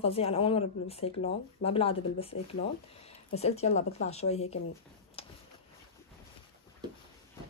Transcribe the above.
فظيع. أنا أول مرة بلبس هيك لون، ما بالعادة بلبس هيك لون، بس قلت يلا بطلع شوي هيك من.